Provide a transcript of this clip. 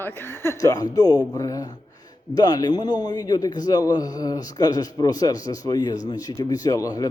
Так, добре. Далі, в минулому відео ти казала, скажеш про серце своє, значить, обіцяла.